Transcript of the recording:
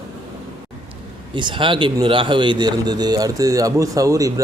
இஸ்ஹாக் இப்னு ராஹவைது இருந்தது. அடுத்தது அபு சவுர்.